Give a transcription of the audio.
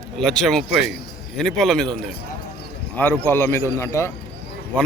1,30,000. ఎన్ని పళ్ళ మీద ఉంది? 6 పళ్ళ మీద ఉందంట.